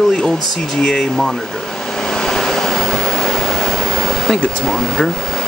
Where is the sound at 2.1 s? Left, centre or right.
Centre.